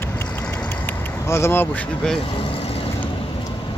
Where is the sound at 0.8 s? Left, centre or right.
Left.